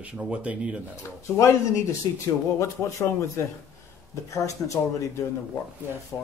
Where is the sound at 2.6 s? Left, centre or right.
Left.